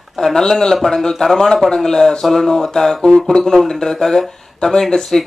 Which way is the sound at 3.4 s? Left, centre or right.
Centre.